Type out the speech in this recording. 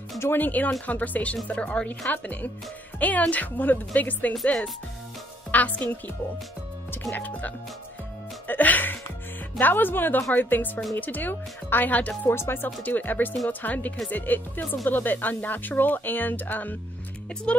Joining in on conversations that are already happening. And one of the biggest things is asking people to connect with them. That was one of the hard things for me to do. I had to force myself to do it every single time because it feels a little bit unnatural, and it's a little